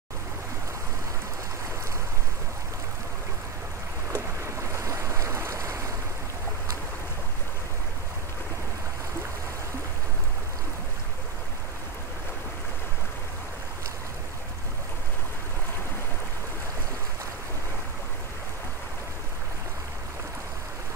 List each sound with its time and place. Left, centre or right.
4.1 s boat: right